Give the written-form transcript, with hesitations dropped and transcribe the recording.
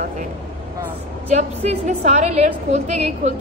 हाँ। जब से इसने सारे लेयर्स खोलते गए।